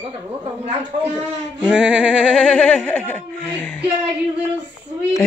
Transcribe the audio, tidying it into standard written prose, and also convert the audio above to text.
Look at, I told you. Oh my God, you little sweetie.